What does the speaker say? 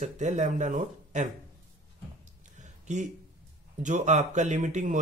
सकते हैं lambda not M कि जो आपका लिमिटिंग।